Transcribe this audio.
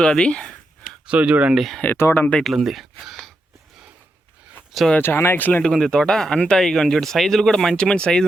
అది సో చూడండి తోట అంతా ఇట్లుంది. సో చాలా ఎక్సలెంట్గా ఉంది తోట అంతా. ఇక చూడు సైజులు కూడా మంచి మంచి సైజు.